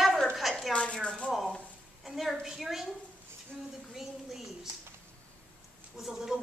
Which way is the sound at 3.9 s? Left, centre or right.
Centre.